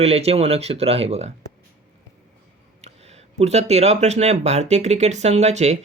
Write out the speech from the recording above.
ऑस्ट्रेलियाचे वनक्षेत्र आहे बघा. पुढचा 13वा प्रश्न आहे, भारतीय क्रिकेट संघाचे